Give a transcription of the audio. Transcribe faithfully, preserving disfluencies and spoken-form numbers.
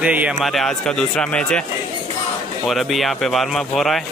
ये हमारे आज का दूसरा मैच है और अभी यहाँ पे वार्म अप हो रहा है।